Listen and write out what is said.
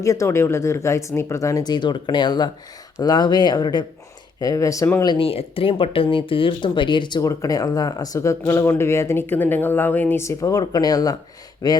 ആരോഗ്യത്തോടെയുള്ള ദീർഘായുസ് നീ പ്രദാനം ചെയ്തു കൊടുക്കണേ അല്ലാ. അള്ളാഹുവേ, അവരുടെ വിഷമങ്ങളെ നീ എത്രയും പെട്ടെന്ന് നീ തീർത്തും പരിഹരിച്ചു കൊടുക്കണേ അല്ലാ. അസുഖങ്ങൾ കൊണ്ട് വേദനിക്കുന്നുണ്ടെങ്കിൽ അള്ളാഹുവേ നീ ശിഫ കൊടുക്കണേ അല്ലാ.